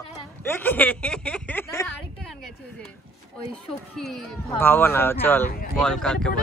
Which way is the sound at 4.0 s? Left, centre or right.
Centre.